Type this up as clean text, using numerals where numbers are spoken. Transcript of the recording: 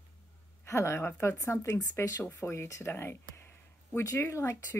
Hello, I've got something special for you today. Would you like to